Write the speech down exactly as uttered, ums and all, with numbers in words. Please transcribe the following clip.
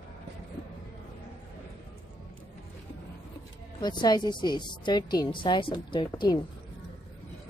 What size is this? thirteen. Size of thirteen.